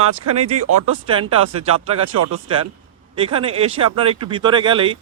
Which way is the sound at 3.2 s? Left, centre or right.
Centre.